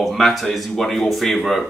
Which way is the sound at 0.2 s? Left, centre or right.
Centre.